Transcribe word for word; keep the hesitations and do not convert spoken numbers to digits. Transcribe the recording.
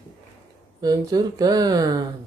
Hancurkan.